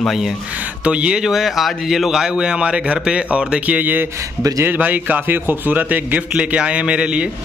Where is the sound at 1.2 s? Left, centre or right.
Centre; by 6.2 s right.